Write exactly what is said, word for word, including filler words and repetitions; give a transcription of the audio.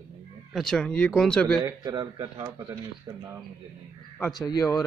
अच्छा, ये कौन सा ब्लैक कलर का था, पता नहीं उसका नाम मुझे नहीं। अच्छा, ये और।